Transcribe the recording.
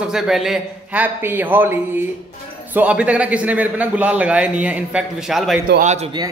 सबसे पहले हैप्पी होली। अभी तक ना किसी ने मेरे पे ना गुलाल लगाए नहीं है। इनफैक्ट विशाल भाई तो आ चुके हैं।